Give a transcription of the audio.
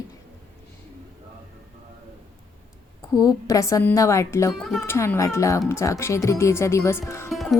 खूप प्रसन्न वाटलं, खूप छान वाटलं. आमचा अक्षय तृतीयेचा दिवस खूप.